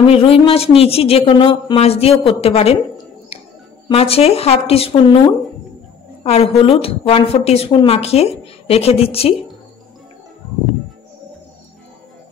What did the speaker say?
আমি রুই মাছ নিয়েছি, যে কোনো মাছ দিয়েও করতে পারেন। মাছে হাফ টিস্পুন নুন আর হলুদ 1/4 টিস্পুন মাখিয়ে রেখে দিচ্ছি।